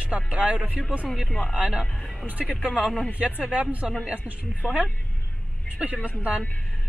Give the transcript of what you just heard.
Statt 3 oder 4 Bussen geht nur einer. Und das Ticket können wir auch noch nicht jetzt erwerben, sondern erst eine Stunde vorher. Sprich, wir müssen dann